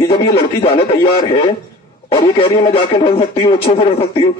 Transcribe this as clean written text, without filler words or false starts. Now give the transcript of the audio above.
कि जब ये लड़की जाने तैयार है और ये कह रही है मैं जाके रह सकती हूँ, अच्छे से रह सकती हूँ।